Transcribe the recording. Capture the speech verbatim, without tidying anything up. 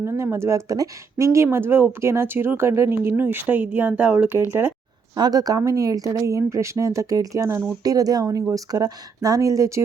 ನಿನ್ನನ್ನೇ ಮದುವೆ ಆಗ್ತಾನೆ, ನಿಂಗೆ ಈ ಮದುವೆ ಒಪ್ಪಿಗೆನಾ, ಚಿರು ಕಂಡ್ರೆ ನಿಂಗೆ ಇನ್ನೂ ಇಷ್ಟ ಇದೆಯಾ ಅಂತ ಅವಳು ಕೇಳ್ತಾಳೆ. ಆಗ ಕಾಮಿನಿ ಹೇಳ್ತಾಳೆ, ಏನು ಪ್ರಶ್ನೆ ಅಂತ ಕೇಳ್ತೀಯಾ, ನಾನು ಹುಟ್ಟಿರೋದೇ ಅವನಿಗೋಸ್ಕರ, ನಾನಿಲ್ಲದೆ ಚಿರು.